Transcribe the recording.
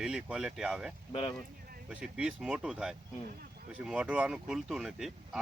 લીલી quality આવે. પછી piece મોટું થાય. પછી મોઢું આનું ખુલતું નથી.